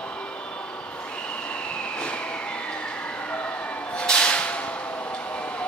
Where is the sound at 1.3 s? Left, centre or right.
Left.